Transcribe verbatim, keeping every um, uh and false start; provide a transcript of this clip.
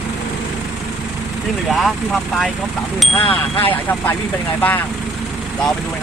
ที่เหลือที่ทำไปงบสามหมื่นห้าห้าอย่างที่ทำไปวิ่งเป็นยังไงบ้าง เราไปดูกัน.